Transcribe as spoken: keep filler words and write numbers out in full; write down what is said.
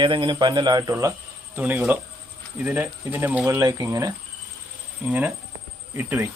ഏതെങ്കിലും പന്നലായിട്ടുള്ള തുണികളോ ഇതിൽ ഇതിന്റെ മുകളിലേക്ക് ഇങ്ങനെ ഇങ്ങനെ ഇട്ട് വയ്ക്കും.